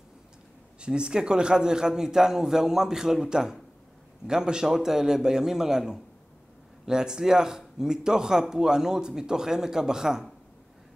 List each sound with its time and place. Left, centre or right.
0.7 s speech: centre